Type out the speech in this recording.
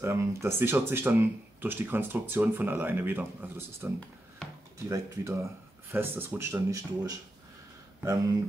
Das sichert sich dann durch die Konstruktion von alleine wieder. Also das ist dann direkt wieder fest, das rutscht dann nicht durch.